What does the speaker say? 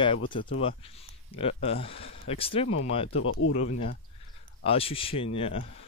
Вот этого экстремума, этого уровня ощущения.